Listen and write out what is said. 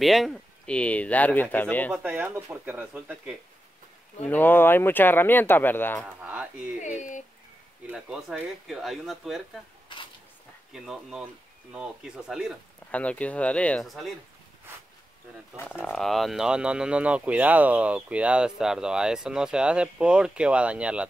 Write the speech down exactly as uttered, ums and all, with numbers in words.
Bien y Darwin también. Aquí Estamos batallando porque resulta que no hay muchas herramientas, ¿verdad? Ajá, y, sí. y, y la cosa es que hay una tuerca que no, no, no quiso salir. Ah, no quiso salir. No quiso salir. Pero entonces... Ah, no, no, no, no, no, cuidado, cuidado, Estuardo. A eso no se hace porque va a dañar la